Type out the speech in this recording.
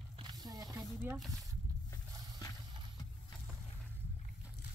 یه قلی بیا.